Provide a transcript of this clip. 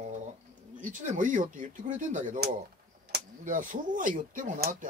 いつでもいいよって言ってくれてんだけど、いや、そうは言ってもなって。